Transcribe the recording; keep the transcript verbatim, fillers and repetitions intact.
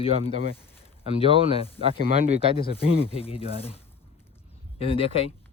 જો આમ તમે આમ જોવો ને, આખી માંડવી કાયદેસર ભીની થઈ ગઈ. જો આરે એને દેખાય.